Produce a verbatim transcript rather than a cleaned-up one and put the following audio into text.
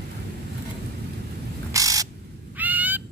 (no speech)